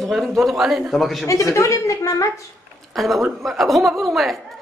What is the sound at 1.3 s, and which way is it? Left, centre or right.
Speech, left.